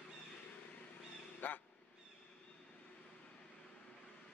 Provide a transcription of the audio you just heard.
Nah.